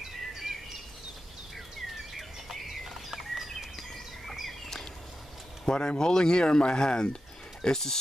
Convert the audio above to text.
What I'm holding here in my hand is the